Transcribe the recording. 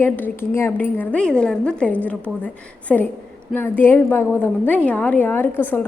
கேட்டிருக்கீங்க அப்படிங்கிறது இதிலேருந்து தெரிஞ்சிட போகுது. சரி, நான் தேவி பாகவதம் வந்து யார் யாருக்கு சொல்கிற?